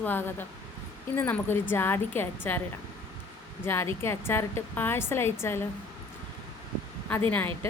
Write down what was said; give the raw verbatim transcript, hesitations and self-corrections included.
സ്വാഗതം. ഇന്ന് നമുക്കൊരു ജാതിക്ക അച്ചാറിടാം. ജാതിക്ക അച്ചാറിട്ട് പാഴ്സൽ അയച്ചാലോ? അതിനായിട്ട്.